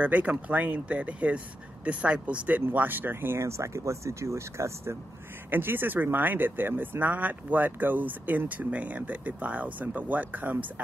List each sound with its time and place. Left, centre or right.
0.0 s speech: right
5.5 s speech: right